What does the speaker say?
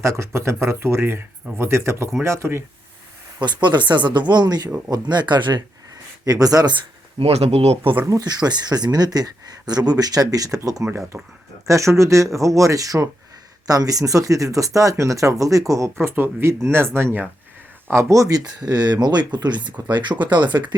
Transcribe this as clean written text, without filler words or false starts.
Також по температурі води в теплоакумуляторі. Господар все задоволений. Одне каже, якби зараз можна було повернути щось, щось змінити, зробив би ще більше теплоакумулятор. Те, що люди говорять, що там 800 літрів достатньо, не треба великого, просто від незнання. Або від малої потужності котла. Якщо котел ефективний,